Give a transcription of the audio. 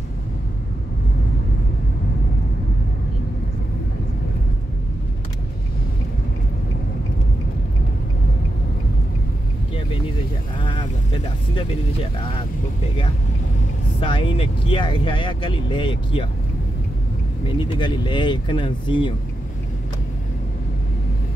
Aqui é a Avenida Gerardo, pedacinho da Avenida Gerardo. Vou pegar saindo aqui, já é a Galileia aqui, ó. Avenida Galileia, Cananzinho.